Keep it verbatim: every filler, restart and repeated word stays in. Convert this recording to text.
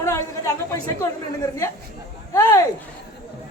அழுது கட்டி அங்க போய் செக்கு நின்னுங்கிறீங்க. ஏய்.